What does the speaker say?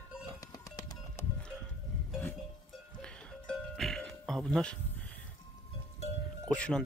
Aha bunlar koçuna.